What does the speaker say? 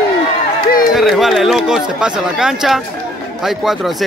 Se resbala el loco, se pasa la cancha. Hay 4-0.